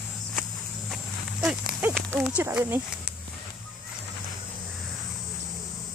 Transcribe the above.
អុយអូជ្រៅនេះ។